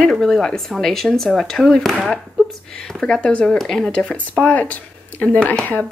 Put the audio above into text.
I really like this foundation, so I totally forgot. Oops, forgot those were in a different spot. And then I have